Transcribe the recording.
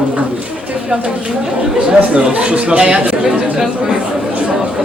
Ty w piątek Jasne, od 16. Będzie.